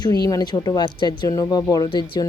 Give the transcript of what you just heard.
চুড়ি, মানে ছোট বাচ্চার জন্য বা বড়দের জন্য।